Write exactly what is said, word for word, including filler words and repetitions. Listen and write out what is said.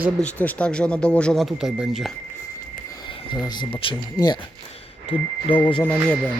Może być też tak, że ona dołożona tutaj będzie. Zaraz zobaczymy. Nie, tu dołożona nie będzie.